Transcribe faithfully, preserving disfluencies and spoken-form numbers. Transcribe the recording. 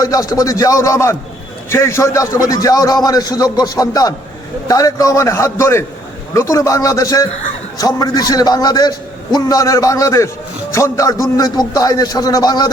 শহীদ রাষ্ট্রপতি জিয়াউর রহমান, সেই শহীদ রাষ্ট্রপতি জিয়াউর রহমানের সুযোগ্য সন্তান তারেক রহমানের হাত ধরে নতুন বাংলাদেশে, সমৃদ্ধিশীল বাংলাদেশ, উন্নয়নের বাংলাদেশ, সন্ত্রাস দুর্নীতিমুক্ত আইনের শাসনে বাংলাদেশ।